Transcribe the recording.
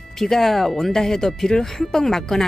비가 온다 해도 비를 흠뻑 맞거나.